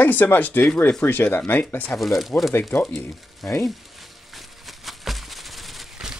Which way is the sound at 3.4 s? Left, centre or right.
Left.